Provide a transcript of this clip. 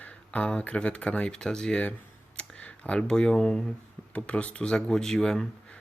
A krewetka na iptazję albo ją po prostu zagłodziłem,